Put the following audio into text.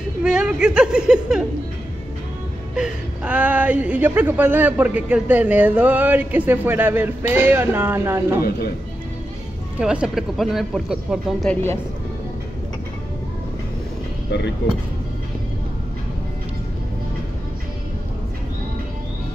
Vean lo que está haciendo. Ay, y yo preocupándome porque que el tenedor y que se fuera a ver feo. No, no, no. Que va a estar preocupándome por tonterías. Está rico.